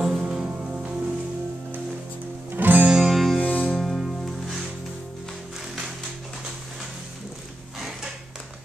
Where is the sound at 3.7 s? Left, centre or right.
Centre.